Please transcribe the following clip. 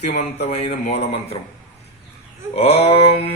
శక్తివంతమైన మూలమంత్రం. ఓం.